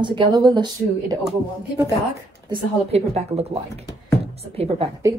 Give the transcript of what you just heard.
Together with the shoe, it over one paper bag. This is how the paper bag look like. It's a paper bag, big.